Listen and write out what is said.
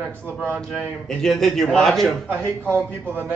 Next LeBron James. And then you watch him. I hate calling people the